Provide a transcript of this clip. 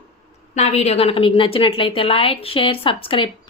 నా వీడియో కనుక మీకు నచ్చినట్లయితే like, share, subscribe.